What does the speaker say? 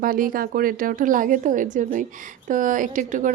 বালি কাঁকড় এটা ওটা লাগে, তো এর জন্যই তো একটু একটু করে।